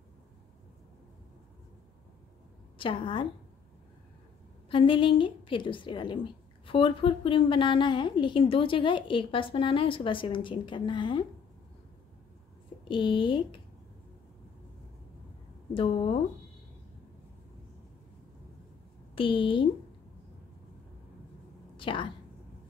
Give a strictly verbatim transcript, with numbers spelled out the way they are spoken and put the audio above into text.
चार फंदे लेंगे, फिर दूसरे वाले में फोर फोर पूरे में बनाना है, लेकिन दो जगह एक पास बनाना है, उसके बाद सेवन चेन करना है। एक, दो, तीन, चार।